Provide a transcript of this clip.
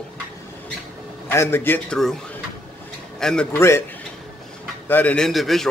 And the get through and the grit that an individual.